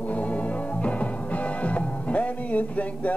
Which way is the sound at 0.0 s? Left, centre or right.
Left.